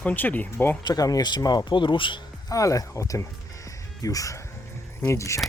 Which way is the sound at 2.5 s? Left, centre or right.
Left.